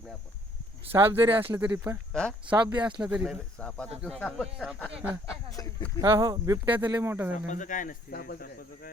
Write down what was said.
नाही आपण. साप जरी असला तरी पण? हा? साप बी असला तरी पण? नाही, नाही, साप आता तो साप. हा हो, बिबट्या तर लय मोठा झाला. सापाचं काय नसते. सापाचं काय? सापाचं काय.